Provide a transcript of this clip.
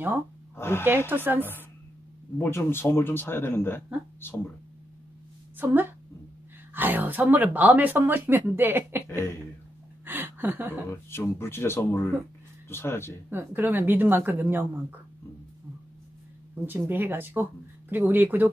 롯데 투썸스. 뭐 좀 선물 좀 사야 되는데. 어? 선물. 선물? 아유, 선물은 마음의 선물이면 돼. 에이. 좀 물질의 선물을 좀 사야지. 그러면 믿음만큼 능력만큼. 좀 준비해가지고. 그리고 우리 구독.